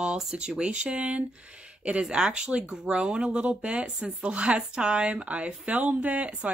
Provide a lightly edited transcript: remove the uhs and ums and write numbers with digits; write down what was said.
Situation. It has actually grown a little bit since the last time I filmed it, so I